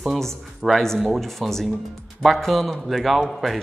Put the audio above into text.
Fans Rise Mode, fanzinho bacana, legal, com